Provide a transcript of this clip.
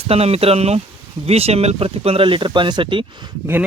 असताना मित्रांनो, 20 ml प्रति 15 लिटर पाण्यासाठी घेणे.